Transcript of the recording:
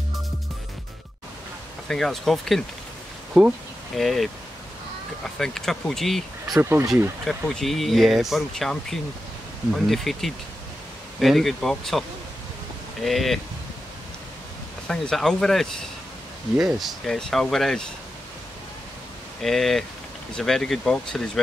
I think that's Golovkin. Who? I think Triple G. Triple G. Triple G, yes. World champion, undefeated, very good boxer. I think it's Alvarez. Yes. Yes, Alvarez. He's a very good boxer as well.